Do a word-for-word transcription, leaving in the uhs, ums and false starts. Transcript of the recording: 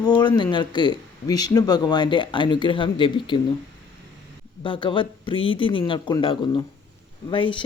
നിങ്ങൾക്ക് വിഷ്ണു ഭഗവാന്റെ അനുഗ്രഹം ലഭിക്കുന്നു. ഭഗവത് പ്രീതി നിങ്ങൾക്കുണ്ടാകുന്നു. വൈശ.